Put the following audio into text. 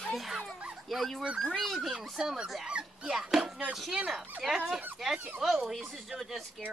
Yeah, you were breathing some of that. Yeah, no, chin up. That's it. That's it. Whoa, he's just doing this scary.